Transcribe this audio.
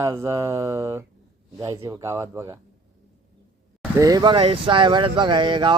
आज जायचे गावात बघा. ते हे बघा, हे साहेब बघा, हे गाव.